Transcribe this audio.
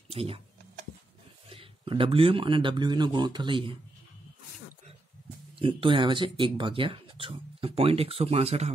અહીંયા WM અને WEનો ગુણોત્તર લઈએ તો એ આવે છે 1/6. 0.165.